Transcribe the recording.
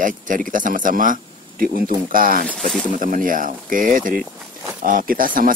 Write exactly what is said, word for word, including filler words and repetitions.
Ya, jadi kita sama-sama diuntungkan seperti teman-teman ya. Oke, jadi uh, kita sama.